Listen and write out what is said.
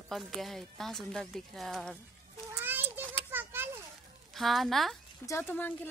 पक गया है, इतना सुंदर दिख रहा है। और हाँ ना, जाओ तो मांग के।